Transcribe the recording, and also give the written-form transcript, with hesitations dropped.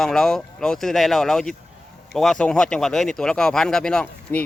อง เราซื้อได้แล้ว เราบอกว่าส่งฮอดจังหวัดเลยนี่ ตัวละ 9,000 ครับพี่น้อง นี่